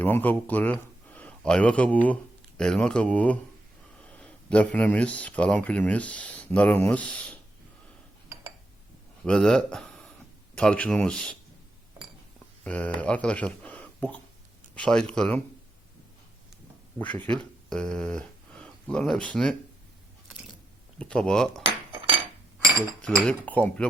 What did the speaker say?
Limon kabukları, ayva kabuğu, elma kabuğu, defnemiz, karanfilimiz, narımız ve de tarçınımız. Arkadaşlar bu saydıklarım bu şekil. Bunların hepsini bu tabağa döktürelim komple.